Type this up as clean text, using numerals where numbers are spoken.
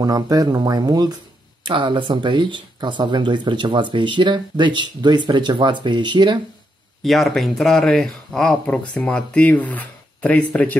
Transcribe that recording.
1 ampere, nu mai mult. A, lăsăm pe aici ca să avem 12 W pe ieșire. Deci 12 W pe ieșire, iar pe intrare aproximativ 13.